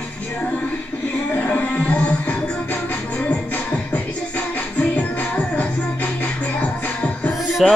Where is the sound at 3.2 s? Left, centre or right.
Centre.